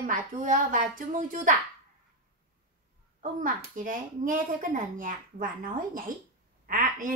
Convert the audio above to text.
맞추어 và 춤을 추다. 음악 gì đấy, nghe theo cái nền nhạc và nói nhảy.